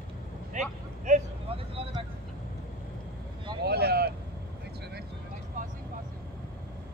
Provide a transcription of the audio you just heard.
Next, yes. Ball यार. Nice passing, passing.